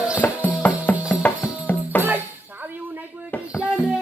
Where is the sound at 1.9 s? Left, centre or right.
Left.